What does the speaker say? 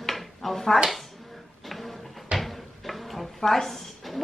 Alface. Alface.